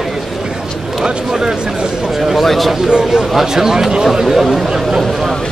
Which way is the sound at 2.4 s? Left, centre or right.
Centre.